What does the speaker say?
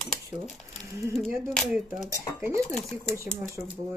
І все. Я думаю, так. Звісно, всі хочемо, щоб було.